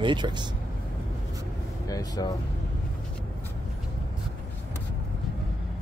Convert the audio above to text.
Matrix. Okay, so.